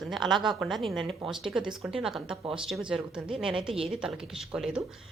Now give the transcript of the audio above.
అలా కాకుండా నేను అన్ని పాజిటివ్గా తీసుకుంటే నాకు అంతా పాజిటివ్గా జరుగుతుంది. నేనైతే ఏది తలకెక్కించుకోలేదు.